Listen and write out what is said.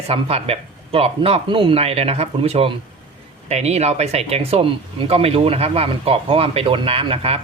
สัมผัสแบบกรอบนอกนุ่มในเลยนะครับคุณผู้ชม แต่นี่เราไปใส่แกงส้มมันก็ไม่รู้นะครับ ว่ามันกรอบเพราะว่ามันไปโดนน้ำนะครับ